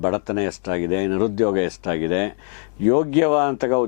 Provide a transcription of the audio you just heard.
ಬಡತನ ಎಷ್ಟಾಗಿದೆ, ನಿರುದ್ಯೋಗ ಎಷ್ಟಾಗಿದೆ, ಯೋಗ್ಯವಾದಂಥ.